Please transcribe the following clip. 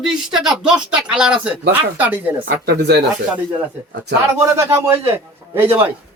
30 টাকা, 10টা কালার আছে, 8টা ডিজাইন আছে। 8টা ডিজাইন আছে। 8টা ডিজাইন আছে। আচ্ছা। তারপরে দেখাবো এই যে ভাই।